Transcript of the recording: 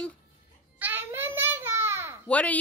I'm Amanda. What are you?